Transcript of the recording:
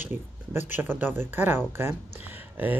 Bezprzewodowy karaoke.